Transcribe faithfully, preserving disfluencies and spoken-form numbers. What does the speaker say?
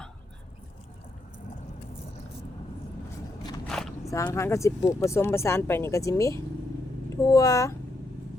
สางหันก็สิปลูกผสมผสานไปนี่ก็สิมี ถั่ว